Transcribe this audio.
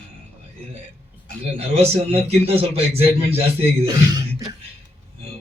ಅಂದ್ರೆ ನರ್ವಸ್ ಅನ್ನೋದಕ್ಕಿಂತ ಸ್ವಲ್ಪ ಎಕ್ಸೈಟ್ಮೆಂಟ್ ಜಾಸ್ತಿ ಆಗಿದೆ.